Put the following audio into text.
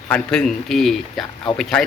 พันธุ์ผึ้งที่จะเอาไปใช้